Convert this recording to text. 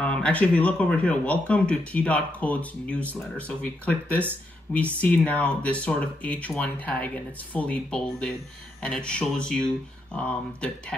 Actually, if we look over here, welcome to T.Code's newsletter. So if we click this, we see now this sort of H1 tag, and it's fully bolded, and it shows you the text.